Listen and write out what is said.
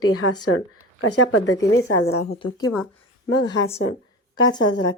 हा सण कशा पद्धतीने साजरा होतो किंवा मग हा सण का साजरा?